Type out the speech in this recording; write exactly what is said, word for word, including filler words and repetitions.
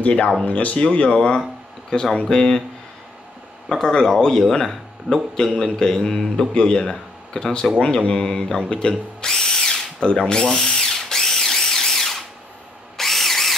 Dây đồng nhỏ xíu vô á, cái xong cái nó có cái lỗ giữa nè, đút chân linh kiện đút vô vậy nè, cái nó sẽ quấn vòng vòng cái chân, tự động nó quấn.